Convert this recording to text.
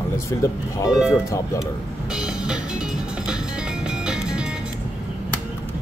Let's feel the power of your top dollar.